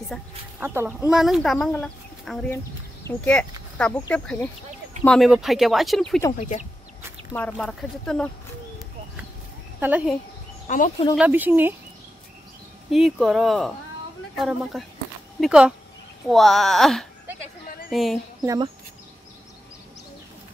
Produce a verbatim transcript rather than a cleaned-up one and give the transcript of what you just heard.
Kisa atolo ma nang damangala ang rien hingke tabuk tep khaine mami bo phaike wachin phuitong phaike mar mar kha jotono hala he ama phunukla bisingni i koro oro maka biko wa eh nama.